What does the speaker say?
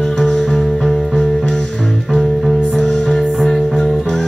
(no speech)